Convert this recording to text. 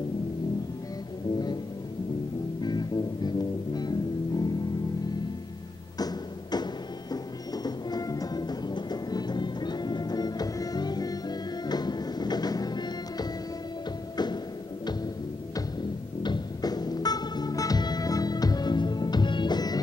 (no speech)